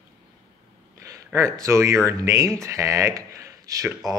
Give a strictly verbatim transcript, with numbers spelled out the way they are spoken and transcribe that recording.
All right, so your name tag should